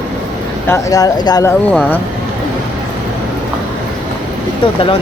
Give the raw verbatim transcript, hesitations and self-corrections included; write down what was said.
Ka- ka- Kala mo ah. Ito, dalawang.